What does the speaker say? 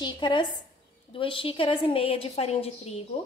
Xícaras, 2 xícaras e meia de farinha de trigo.